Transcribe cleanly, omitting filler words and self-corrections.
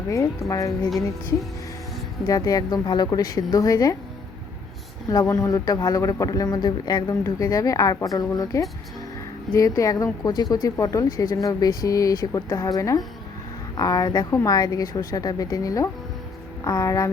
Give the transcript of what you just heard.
তোমার ভেজে নিচ্ছি, যাতে একদম ভালো করে সিদ্ধ হয়ে যায়। লবণ হলুদটা ভালো করে পটলের মধ্যে একদম ঢুকে যাবে। আর পটলগুলোকে যেহেতু একদম কচি কচি পটল, সেজন্য বেশি এসে করতে হবে না। আর দেখো মা এদিকে সরষাটা বেটে নিল। আর আমি।